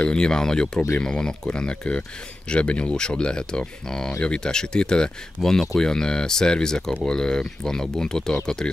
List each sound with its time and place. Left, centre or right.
0.0 s speech: centre